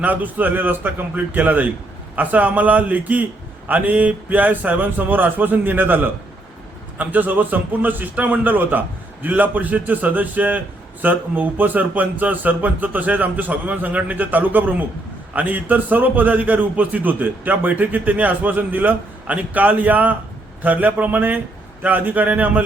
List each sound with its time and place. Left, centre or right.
0.0 s a man's voice: right